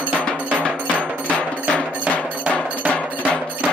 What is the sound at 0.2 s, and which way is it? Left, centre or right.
Music, left.